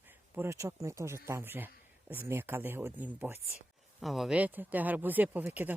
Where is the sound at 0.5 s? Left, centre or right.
Right.